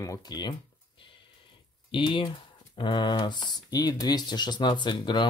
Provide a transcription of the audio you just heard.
Муки и 216 грамм.